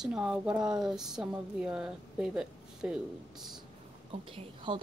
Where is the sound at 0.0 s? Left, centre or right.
Centre.